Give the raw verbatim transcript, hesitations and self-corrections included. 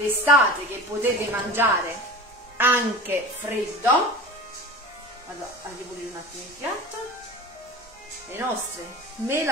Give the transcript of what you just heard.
D'estate che potete mangiare anche freddo. Vado a ripulire un attimo il piatto. Le nostre mele.